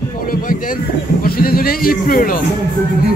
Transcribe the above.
Pour le breakdance. Moi je suis désolé, il pleut là.